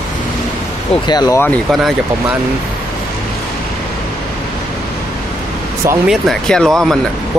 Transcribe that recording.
โอ้แค่ล้อนี่ก็น่าจะประมาณ2 เมตรน่ะแค่ล้อมันน่ะ